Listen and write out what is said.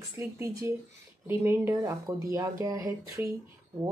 लिख दीजिए। रिमाइंडर आपको दिया गया है 3, वो।